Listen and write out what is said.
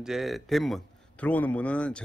이제 대문 들어오는 문은.